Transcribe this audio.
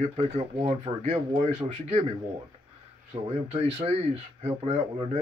Pick up one for a giveaway, so she gave me one. So MTC's helping out with her.